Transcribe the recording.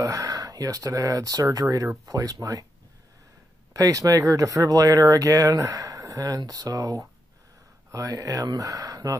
Yesterday I had surgery to replace my pacemaker defibrillator again, and so I am not